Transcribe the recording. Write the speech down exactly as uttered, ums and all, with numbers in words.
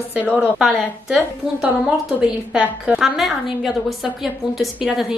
Queste loro palette puntano molto per il pack. A me hanno inviato questa qui, appunto ispirata.